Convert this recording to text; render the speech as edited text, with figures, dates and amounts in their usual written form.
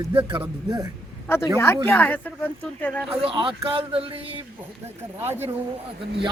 ಕರೆದಿದೆ. ಅದು ಯಾಕೆ ಆ ಹೆಸರು ಬಂತು ಅಂತ ಏನಾದ್ರು? ಅದು ಆ ಕಾಲದಲ್ಲಿ ಬಹುತೇಕ ರಾಜರು ಅದನ್ನು.